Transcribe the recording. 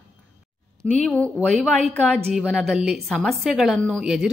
ನೀವು ವೈವಾಹಿಕ ಜೀವನದಲ್ಲಿ ಸಮಸ್ಯೆಗಳನ್ನು.